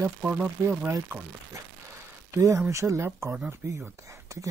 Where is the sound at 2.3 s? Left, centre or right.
Right.